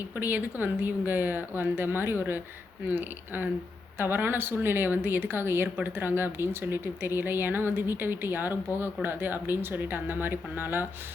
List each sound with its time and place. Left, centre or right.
0.2 s speech: right